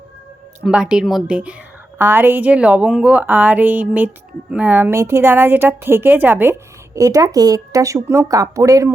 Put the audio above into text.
বাটির মধ্যে। আর এই যে লবঙ্গ আর এই মেথি দানা যেটা থেকে যাবে, এটাকে একটা শুকনো কাপড়ের।